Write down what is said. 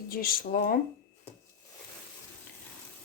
Підійшло.